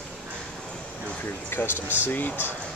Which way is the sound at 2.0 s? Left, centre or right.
Left.